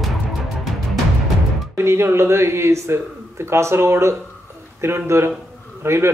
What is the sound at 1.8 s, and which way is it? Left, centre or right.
Speech, right.